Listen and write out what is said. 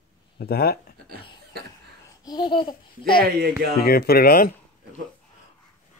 With the hat? There you go. You gonna put it on?